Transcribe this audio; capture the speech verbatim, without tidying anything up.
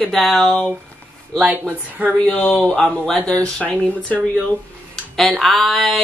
Cicadel like material, um, leather shiny material, and I